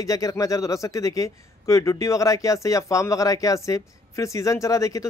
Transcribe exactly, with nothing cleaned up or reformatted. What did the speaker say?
जाके रखना चाह रहे तो रख सकते। देखिए कोई डुड्डी वगैरह के से या फार्म वगैरह के से। फिर सीजन चला देखिए तो।